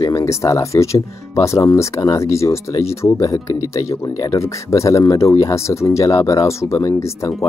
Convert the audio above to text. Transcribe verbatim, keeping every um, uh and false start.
የመንግስት ኃላፊዎችን በአስራ አምስት ቀናት ጊዜ ውስጥ ለይቶ በሕግ እንዲጠየቁ እንዲያደርግ፣ በተለመደው የሐሰት ውንጀላ በራሱ በመንግስት ተንኳ።